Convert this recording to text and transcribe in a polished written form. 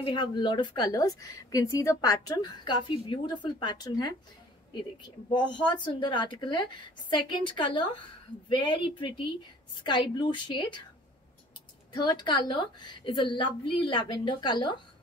We have lot of colors. You can see the pattern, काफी beautiful pattern है। ये देखिए, बहुत सुंदर article है। Second color, very pretty sky blue shade. Third color is a lovely lavender color.